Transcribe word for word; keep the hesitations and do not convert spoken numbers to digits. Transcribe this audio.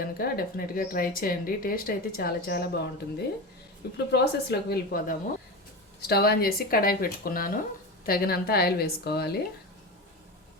కనుక డెఫినెట్గా ట్రై చేయండి. టేస్ట్ అయితే చాలా చాలా బాగుంటుంది. ఇప్పుడు ప్రాసెస్లోకి వెళ్ళిపోదాము. స్టవ్ ఆన్ చేసి కడాయి పెట్టుకున్నాను. తగినంత ఆయిల్ వేసుకోవాలి.